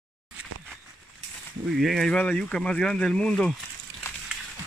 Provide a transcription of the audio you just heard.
Muy bien, ahí va la yuca más grande del mundo.